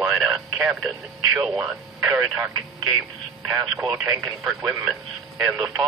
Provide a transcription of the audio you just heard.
Camden, Chowan, Currituck, Gates, Pasquotank, and Perquimans, and the